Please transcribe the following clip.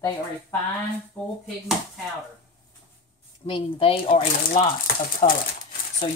They are a fine, full pigment powder, meaning they are a lot of color. So